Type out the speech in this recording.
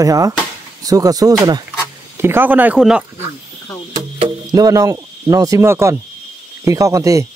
ເອົາ ສູ້ກໍສູ້ຊັ້ນນະ ກິນເຂົ້າກ່ອນນາຍຄຸນເນາະ ຫຼືວ່ານ້ອງຊິເມືອກ່ອນ ກິນເຂົ້າກ່ອນຕິ.